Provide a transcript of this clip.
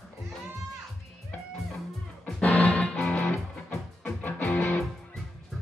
(no speech)